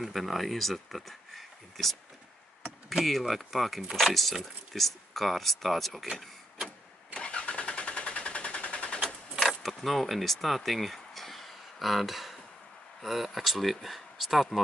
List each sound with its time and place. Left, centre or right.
0.0 s speech: centre
7.2 s vehicle: left
9.4 s a sound: centre
13.0 s speech: centre